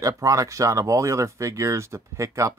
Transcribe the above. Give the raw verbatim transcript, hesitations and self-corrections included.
A product shot of all the other figures to pick up